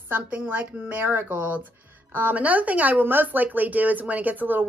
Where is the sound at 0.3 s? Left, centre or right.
Right.